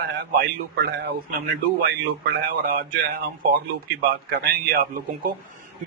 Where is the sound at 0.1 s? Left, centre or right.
Right.